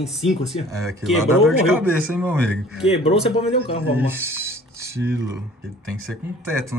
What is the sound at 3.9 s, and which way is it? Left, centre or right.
Speech, centre.